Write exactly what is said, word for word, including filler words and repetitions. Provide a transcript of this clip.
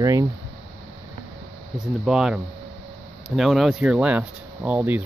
Drain is in the bottom. Now when I was here last, all these